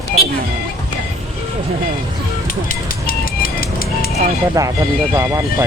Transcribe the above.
เข้ามา อ้างสะดากันภาษาบ้านข่อย